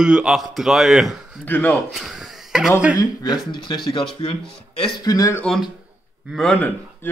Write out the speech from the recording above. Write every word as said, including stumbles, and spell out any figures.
null acht drei. Genau. Genauso wie, wie heißen die Knechte, die gerade spielen? Espinel und Mörnen.